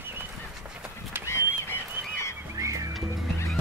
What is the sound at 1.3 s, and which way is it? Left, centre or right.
Goose, left.